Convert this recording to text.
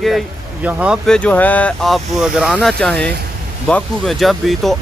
कि यहाँ पे जो है आप अगर आना चाहें बाकू में जब भी, तो।